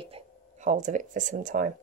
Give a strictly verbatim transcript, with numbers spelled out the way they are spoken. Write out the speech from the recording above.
Hold of it for some time.